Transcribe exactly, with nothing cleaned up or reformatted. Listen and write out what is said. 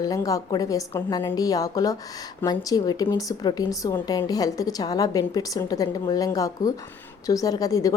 ముల్లంగి ఆకు కూడా వేసుకుంటున్నానండి. ఈ ఆకులో మంచి విటమిన్స్, ప్రోటీన్స్ ఉంటాయండి. హెల్త్కి చాలా బెనిఫిట్స్ ఉంటుందండి ముల్లంగి ఆకు. చూసారు కదా, ఇది.